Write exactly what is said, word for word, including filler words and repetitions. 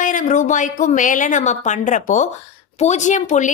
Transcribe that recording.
ரூபாய்க்கும் மேல நம்ம பண்றப்போ பூஜ்ஜியம் புள்ளி.